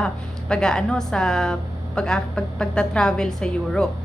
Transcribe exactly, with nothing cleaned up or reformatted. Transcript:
pag ano sa pag, pag pagta-travel sa Europe.